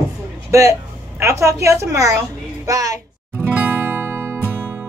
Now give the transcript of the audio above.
But I'll talk to y'all tomorrow. Bye.